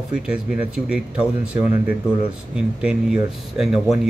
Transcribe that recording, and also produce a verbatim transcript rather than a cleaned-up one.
Profit has been achieved eight thousand seven hundred dollars in ten years, in a one year.